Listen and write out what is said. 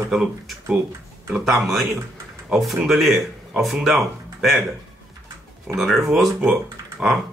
Pelo, tipo, pelo tamanho. Ó o fundo ali, ó o fundão. Pega. Fundão nervoso, pô. Ó.